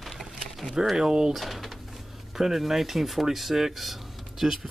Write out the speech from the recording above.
Very old, printed in 1946, just